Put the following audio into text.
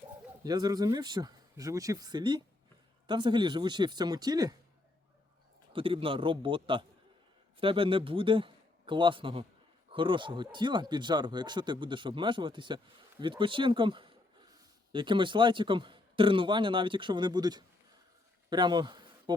Я зрозумів, що, живучи в селі, та взагалі живучи в цьому тілі, потрібна робота. В тебе не буде класного, хорошого тіла піджарого, якщо ти будеш обмежуватися відпочинком, якимось лайтиком, тренування, навіть якщо вони будуть прямо по